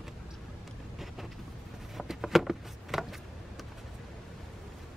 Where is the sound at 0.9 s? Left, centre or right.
Centre.